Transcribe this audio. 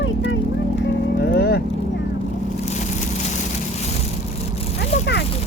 ไก่มันค่ะ เออ มันบ่กล้ากิน